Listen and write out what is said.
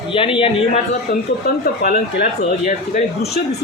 यांनी या नियमाचं तंतोतंत पालन केल्याचं या ठिकाणी दृश्य दिसून.